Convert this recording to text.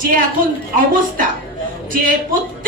যে এখন অবস্থা, যে প্রত্যেক।